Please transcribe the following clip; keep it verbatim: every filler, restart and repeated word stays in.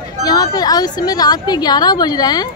यहाँ पर अब इस समय रात के ग्यारह बज रहे हैं।